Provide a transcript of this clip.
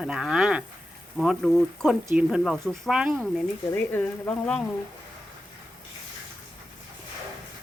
นะ หมอดูคนจีนเพิ่นเว้าสู่ฟังแม่นี่ก็เลยเออลองๆ